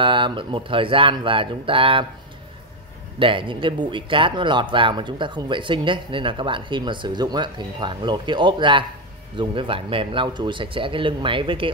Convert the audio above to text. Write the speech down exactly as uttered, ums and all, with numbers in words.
Một thời gian và chúng ta để những cái bụi cát nó lọt vào mà chúng ta không vệ sinh đấy, nên là các bạn khi mà sử dụng á, thỉnh thoảng lột cái ốp ra, dùng cái vải mềm lau chùi sạch sẽ cái lưng máy với cái.